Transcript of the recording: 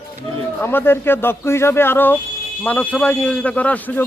আমাদেরকে দক্ষ হিসাবে আরও মানব সেবায় নিয়োজিত করার সুযোগ।